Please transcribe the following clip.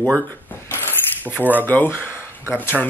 Work before I go. Got to turn.